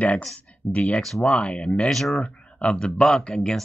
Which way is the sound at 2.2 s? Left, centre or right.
Left.